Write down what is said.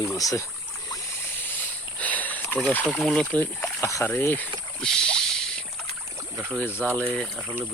মাছে। তো দর্শক, মূলত আহারে ইস, দর্শক, জালে আসলে।